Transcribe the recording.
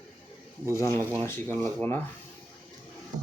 বুঝান লাগবো না, শিখান লাগবো না।